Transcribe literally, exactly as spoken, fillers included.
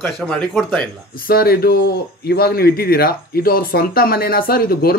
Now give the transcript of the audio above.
ಅವಕಾಶ ಮಾಡಿ ಕೊಡ್ತಾ ಇಲ್ಲ. ಸರ್, ಇದು ಇವಾಗ ನೀವು ಇದ್ದಿದ್ದೀರಾ, ಇದು ಅವ್ರ ಸ್ವಂತ ಮನೆನಾ ಸರ್? ಇದು ಗೌರ್ಮೆಂಟ್?